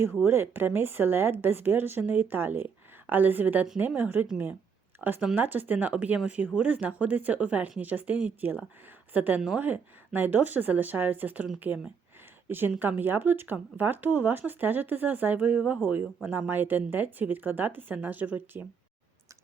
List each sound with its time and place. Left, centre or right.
0.3 s speech: right
12.5 s speech: right